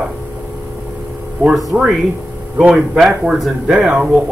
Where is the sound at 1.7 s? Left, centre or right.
Centre.